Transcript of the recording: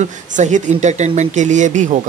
सहित इंटरटेनमेंट के लिए भी होगा।